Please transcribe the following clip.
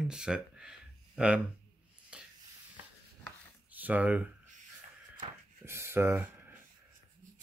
Set. So it's